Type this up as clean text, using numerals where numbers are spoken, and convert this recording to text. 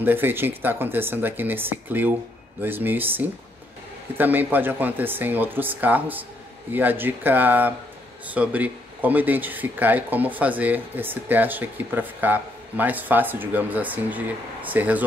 Um defeitinho que está acontecendo aqui nesse Clio 2005, que também pode acontecer em outros carros, e a dica sobre como identificar e como fazer esse teste aqui para ficar mais fácil, digamos assim, de ser resolvido.